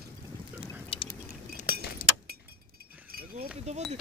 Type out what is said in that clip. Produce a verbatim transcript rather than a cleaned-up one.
Ja go łapię do wody.